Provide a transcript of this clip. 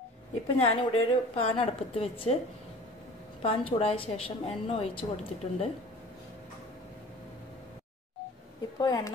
ഇപ്പം ഞാനിവിടെ ഒരു പാൻ അടുപ്പത്ത് വെച്ച് പാൻ ചൂടായ ശേഷം എണ്ണ ഒഴിച്ച് കൊടുത്തിട്ടുണ്ട്. ഇപ്പോൾ എണ്ണ